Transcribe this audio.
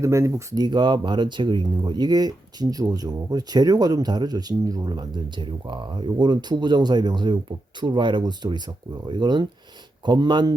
Many books. 네가 많은 책을 읽는 것. 이게 진주어죠. 그래서 재료가 좀 다르죠. 진주어를 만드는 재료가. 요거는 to 부정사의 명사용법 to write a good story 있었고요. 이거는 것만.